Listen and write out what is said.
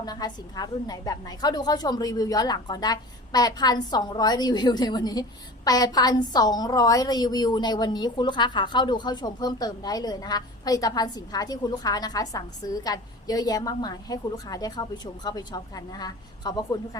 นะคะ สินค้ารุ่นไหนแบบไหนเข้าดูเข้าชมรีวิวย้อนหลังก่อนได้ 8,200 รีวิวในวันนี้ 8,200 รีวิวในวันนี้คุณลูกค้าขาเข้าดูเข้าชมเพิ่มเติมได้เลยนะคะ ผลิตภัณฑ์สินค้าที่คุณลูกค้านะคะ สั่งซื้อกันเยอะแยะมากมาย ให้คุณลูกค้าได้เข้าไปชมเข้าไปช็อปกันนะคะ ขอบพระคุณทุกการ